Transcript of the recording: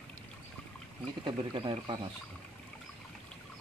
Ini kita berikan air panas.